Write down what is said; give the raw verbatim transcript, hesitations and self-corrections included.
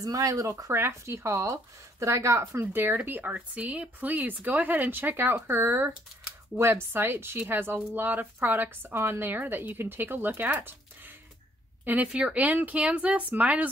My little crafty haul that I got from Dare to Be Artsy. Please go ahead and check out her website. She has a lot of products on there that you can take a look at. And if you're in Kansas, might as